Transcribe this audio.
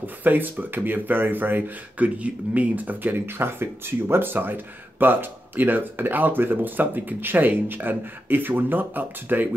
Facebook can be a very, very good means of getting traffic to your website, but you know, an algorithm or something can change, and if you're not up to date